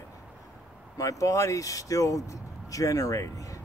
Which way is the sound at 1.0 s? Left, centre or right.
Left.